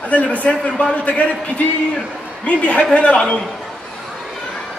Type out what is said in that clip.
أنا اللي بسافر وبعمل تجارب كتير. مين بيحب هنا العلوم؟